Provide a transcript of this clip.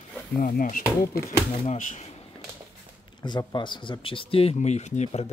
На наш опыт, на наш запас запчастей. Мы их не продаем.